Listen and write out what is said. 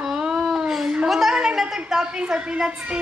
Oh, no. Butangan lang natin toppings or peanuts.